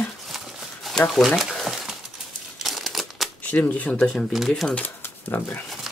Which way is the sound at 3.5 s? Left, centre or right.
Left.